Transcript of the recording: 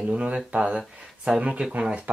El uno de espada, sabemos que con la espada